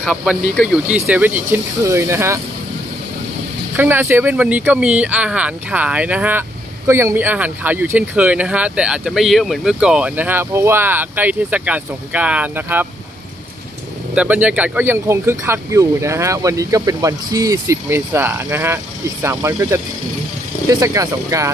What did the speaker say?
ครับวันนี้ก็อยู่ที่เซเว่นอีกเช่นเคยนะฮะ ข้างหน้าเซเว่นวันนี้ก็มีอาหารขายนะฮะก็ยังมีอาหารขายอยู่เช่นเคยนะฮะแต่อาจจะไม่เยอะเหมือนเมื่อก่อนนะฮะเพราะว่าใกล้เทศกาลสงกรานต์นะครับ แต่บรรยากาศก็ยังคงคึกคักอยู่นะฮะวันนี้ก็เป็นวันที่ 10 เมษายนนะฮะอีก 3 วันก็จะถึงเทศกาลสงกรานต์